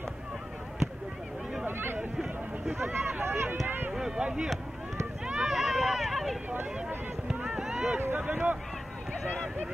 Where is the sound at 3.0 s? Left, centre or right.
Right.